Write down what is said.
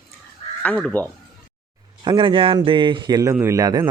അങ്ങോട്ട് പോവാം. അങ്ങനെ ഞാൻ ദേ എല്ലൊന്നുമില്ലാതെ.